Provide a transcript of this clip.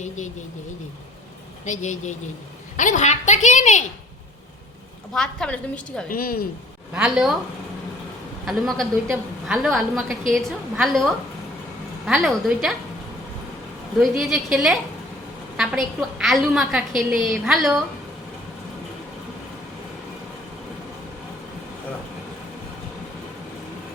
এই যে এই যে এই যে এই যে এই যে এই যে এই যে এই যে। আরে ভাতটা খেয়ে নে। ভাত খাবে না, শুধু মিষ্টি খাবে। ভালো আলু মাখা দইটা ভালো, আলু মাখা খেয়েছো, ভালো ভালো দইটা, দই দিয়ে যে খেলে, তারপরে একটু আলু মাখা খেলে ভালো।